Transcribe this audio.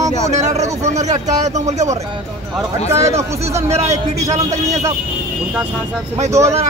को नरेटर को फोन करके अटकाया तो बोल के बोल रहे और अटकाया तो खुसूसन मेरा एक पीटी चालन तक नहीं है साहब। मुमताज खान साहब मैं 2000।